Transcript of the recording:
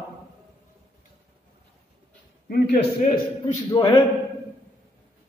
उनके शेष कुछ दोहे।